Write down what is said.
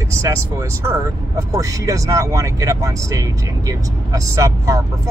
Successful as her, of course, she does not want to get up on stage and give a subpar performance.